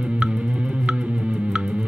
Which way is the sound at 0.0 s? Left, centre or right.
Right.